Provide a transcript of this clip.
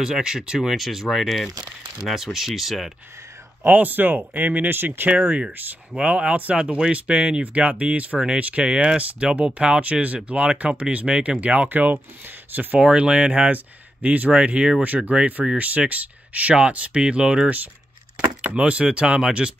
Extra 2 inches right in, and that's what she said. Also, ammunition carriers. Well, outside the waistband, you've got these for an HKS, double pouches. A lot of companies make them. Galco, Safariland has these right here, which are great for your 6-shot speed loaders. Most of the time, I just